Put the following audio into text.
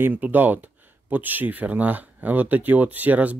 Им туда вот под шифер на вот эти вот все